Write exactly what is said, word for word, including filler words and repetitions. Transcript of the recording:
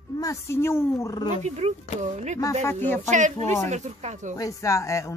Ma signor! Ma è più brutto, lui è più bello. Ma fatti gli affari tuoi. Cioè, lui sembra truccato. Questa è una.